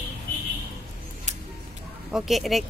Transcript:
Okay.